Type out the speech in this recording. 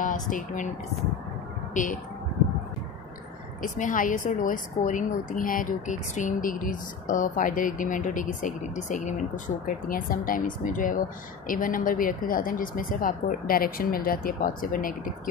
Statement पे। इसमें highest और लोएस्ट स्कोरिंग होती हैं जो कि extreme degrees of either agreement और डिसएग्रीमेंट को शो करती हैं। समटाइम इसमें जो है वो इवन नंबर भी रखे जाते हैं जिसमें सिर्फ आपको डायरेक्शन मिल जाती है पॉजिटिव और नेगेटिव की।